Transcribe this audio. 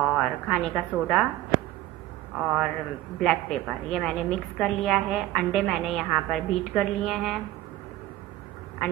और खाने का सोडा और ब्लैक पेपर, ये मैंने मिक्स कर लिया है। अंडे मैंने यहाँ पर बीट कर लिए हैं।